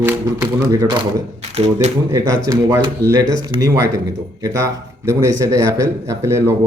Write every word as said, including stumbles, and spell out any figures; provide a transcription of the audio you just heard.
গুরুত্বপূর্ণ ভিডিওটা হবে। তো দেখুন, এটা হচ্ছে mobile latest new item কিন্তু এটা। দেখুন, এই সাইডে অ্যাপেল, অ্যাপেলের লোগো।